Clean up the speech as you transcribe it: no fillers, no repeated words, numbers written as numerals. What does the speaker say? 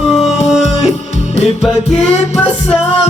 Ipagipasa.